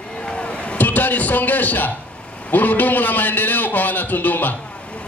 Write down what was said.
Tutalisongesha gurudumu la maendeleo kwa Wanatunduma.